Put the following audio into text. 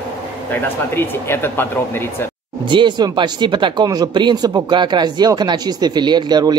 Тогда смотрите этот подробный рецепт. Действуем почти по такому же принципу, как разделка на чистое филе для рулета.